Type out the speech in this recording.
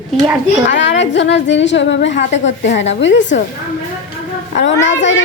আর আরেকজনের জিনিস ওইভাবে হাতে করতে হয় না, বুঝেছো? আর ও না চাইলে।